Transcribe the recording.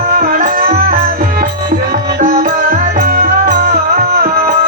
(no speech)